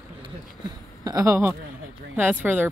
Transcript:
Oh, that's where they're